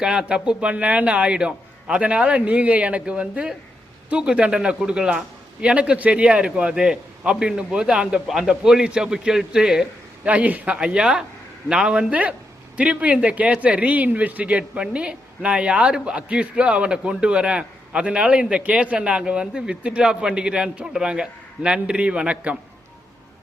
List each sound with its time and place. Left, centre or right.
0.0 s speech: centre
10.2 s speech: right